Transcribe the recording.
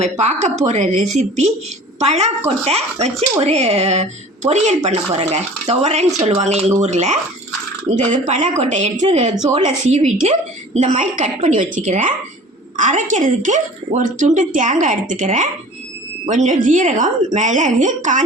பார்க்க போகிற ரெசிபி பலாக்கொட்டை வச்சு ஒரு பொரியல் பண்ண போகிறேங்க. துவரைன்னு சொல்லுவாங்க எங்கள் ஊரில். இந்த இது பலாக்கொட்டை எடுத்து தோலை சீவிட்டு இந்த மாதிரி கட் பண்ணி வச்சுக்கிறேன். அரைக்கிறதுக்கு ஒரு துண்டு தேங்காய் எடுத்துக்கிறேன். கொஞ்சம் ஜீரகம், மிளகு, காஞ்ச.